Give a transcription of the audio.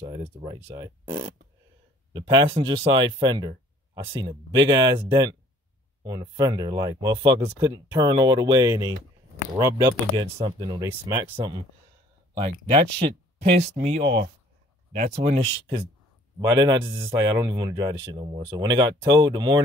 Side is the right side. The passenger side fender. I seen a big ass dent on the fender. Like, motherfuckers couldn't turn all the way and they rubbed up against something or they smacked something. Like, that shit pissed me off. That's when the because by then I just like, I don't even want to drive this shit no more. So when it got towed the morning